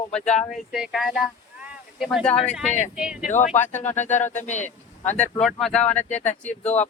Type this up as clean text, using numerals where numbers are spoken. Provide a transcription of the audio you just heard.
મજા આવે છે કાયલા, કેટલી મજા આવે છે. જો પાછળનો નજારો તમે, અંદર પ્લોટમાં જવા નથી દેતા, શીપ જોવા.